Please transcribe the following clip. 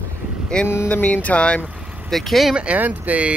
In the meantime, they came and they